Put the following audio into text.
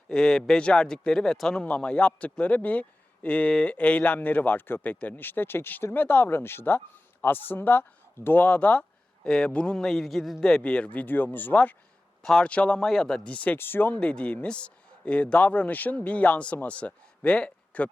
Becerdikleri ve tanımlama yaptıkları bir eylemleri var köpeklerin. İşte çekiştirme davranışı da aslında doğada, bununla ilgili de bir videomuz var. Parçalama ya da diseksiyon dediğimiz davranışın bir yansıması ve